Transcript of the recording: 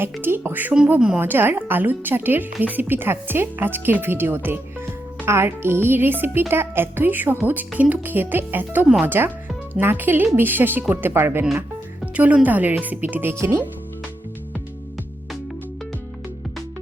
একটি অসম্ভব মজার আলুর চাটের রেসিপি থাকছে আজকের ভিডিওতে। আর এই রেসিপিটা এতই সহজ, কিন্তু খেতে এত মজা, না খেলে বিশ্বাসই করতে পারবেন না। চলুন তাহলে রেসিপিটি দেখে নিই।